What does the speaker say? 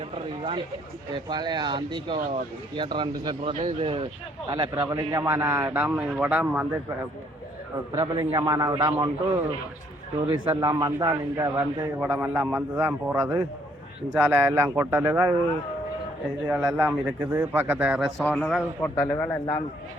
Theatre இதுதான் பழைய அந்திகோ theatre என்று சொல்கிறது. இது நல்ல பிரபலிங்கமான இடம். இடம் வந்து பிரபலிங்கமான இடம் ஒன்று. டூரிஸ்ட் எல்லாம் வந்தால் இங்கே வந்து இடமெல்லாம் வந்து தான் போகிறது. இஞ்சால எல்லாம் கொட்டலுகள் இதுகளெல்லாம் இருக்குது. பக்கத்து ரெஸ்டாரண்ட்டுகள் கொட்டலுகள் எல்லாம்.